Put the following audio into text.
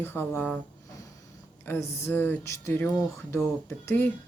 Їхала з 4 до 5.